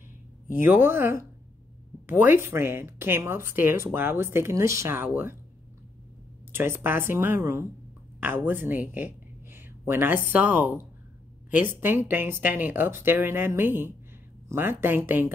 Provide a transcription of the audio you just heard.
Your boyfriend came upstairs while I was taking the shower, trespassing my room. I was naked. When I saw his thing thing standing up staring at me, my thing thing.